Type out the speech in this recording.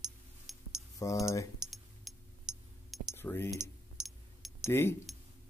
Phi 3D.